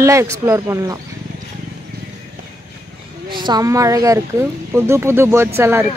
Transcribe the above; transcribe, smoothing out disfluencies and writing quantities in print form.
நல்லா எக்ஸ்ப்ளோர் பண்ணலாம். செம்ம அழகாக இருக்குது. புது புது பேர்ட்ஸ் எல்லாம் இருக்குது.